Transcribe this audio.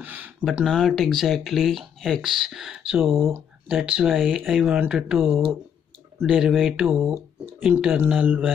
but not exactly x. So that's why I wanted to derivative internal.